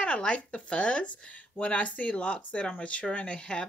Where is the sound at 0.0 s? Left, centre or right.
Left.